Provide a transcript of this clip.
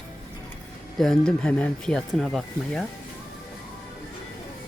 Döndüm hemen fiyatına bakmaya.